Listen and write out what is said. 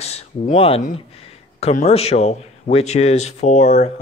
X1 commercial, which is for